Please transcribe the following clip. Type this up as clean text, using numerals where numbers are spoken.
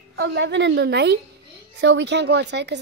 11 in the night, so we can't go outside because.